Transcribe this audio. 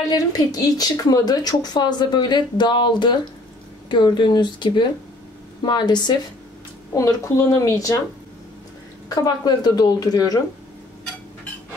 Biberlerim pek iyi çıkmadı. Çok fazla böyle dağıldı. Gördüğünüz gibi. Maalesef onları kullanamayacağım. Kabakları da dolduruyorum.